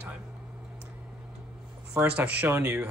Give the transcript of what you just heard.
Time. First, I've shown you